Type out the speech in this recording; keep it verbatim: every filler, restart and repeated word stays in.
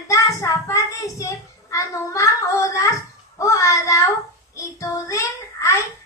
Sa pag-isip anumang oras o araw, ito rin ay.